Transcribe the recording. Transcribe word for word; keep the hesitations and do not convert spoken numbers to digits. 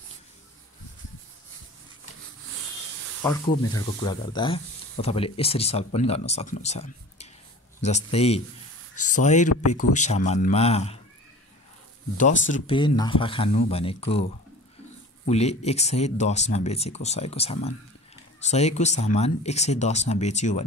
अर्को मेथडको कुरा गर्दा तपाईले यसरी सल्भ पनि गर्न सक्नुहुन्छ। जस्तै सय रुपियाँको सामानमा दस रुपियाँ नाफा खानु भनेको उसले एक सय दसमा बेचेको सयको सामान, सयको सामान एक सय दसमा बेच्यो भने।